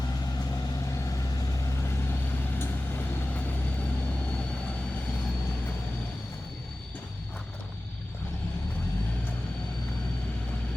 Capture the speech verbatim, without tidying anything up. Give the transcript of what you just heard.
(no speech)